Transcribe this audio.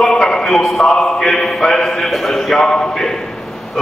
वक्त अपने उस्ताद के फैज़ से फैज़याब होते।